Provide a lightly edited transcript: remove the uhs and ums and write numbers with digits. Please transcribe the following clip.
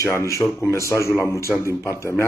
Anișor cu mesajul la mulți ani din partea mea.